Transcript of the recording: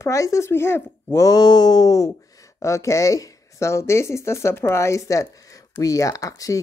prizes we have. Whoa. Okay, so this is the surprise that we are actually